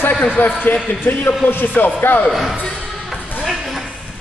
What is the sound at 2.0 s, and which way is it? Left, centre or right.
Speech, left.